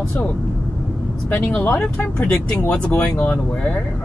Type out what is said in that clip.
Also, spending a lot of time predicting what's going on where.